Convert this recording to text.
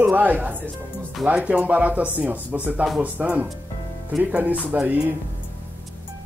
Like. Vocês estão gostando. Like é um barato assim, ó. Se você tá gostando, clica nisso daí.